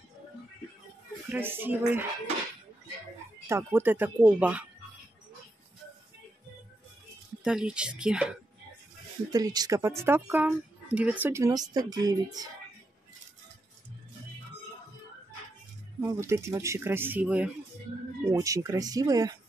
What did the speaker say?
Красивые. Так, вот эта колба. Металлические. Металлическая подставка. 999. Ну, вот эти вообще красивые. Очень красивые.